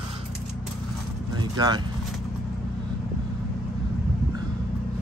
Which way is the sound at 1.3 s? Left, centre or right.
Centre.